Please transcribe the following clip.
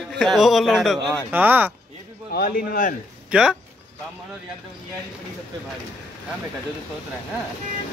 Allrounder. हाँ, all in one. क्या? हाँ बेटा, जो सोच रहा है ना।